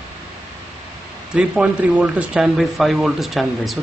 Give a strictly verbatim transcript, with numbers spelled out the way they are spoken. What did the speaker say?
three point three volt standby, five volt standby. So